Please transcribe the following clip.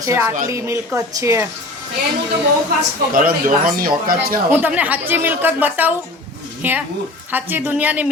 છે, આટલી મિલકત છે. એનું તો બહુ ખાસ ખબર કરણ જોહરની ઓકાત છે. હું તમને સાચી મિલકત બતાવું? હે, સાચી દુનિયાની.